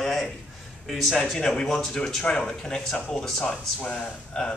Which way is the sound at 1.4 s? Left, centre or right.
Centre.